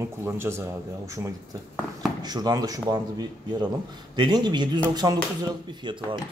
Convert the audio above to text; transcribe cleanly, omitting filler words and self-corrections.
Kullanacağız herhalde ya. Hoşuma gitti. Şuradan da şu bandı bir yaralım. Dediğim gibi 799 liralık bir fiyatı var.